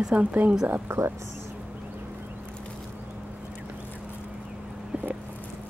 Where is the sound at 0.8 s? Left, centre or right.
Right.